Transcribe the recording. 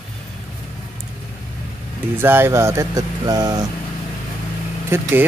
Design và tested là thiết kế.